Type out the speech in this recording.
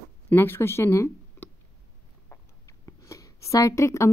Next question है, citric अम्ल।